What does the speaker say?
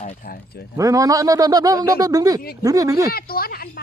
ถ่ายช่วย เฮ้ยน้อยน้อยน้อยเดินเดินเดินเดินดึงดิดึงดิดึงดิ ตัวทัน